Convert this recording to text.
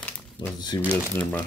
That's the CBS, never mind.